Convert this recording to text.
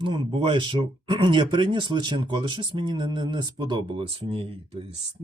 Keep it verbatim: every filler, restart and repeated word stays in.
Ну, буває, що я переніс личинку, але щось мені не, не, не сподобалось в ній. Тобто,